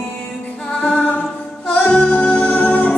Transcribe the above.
You come home.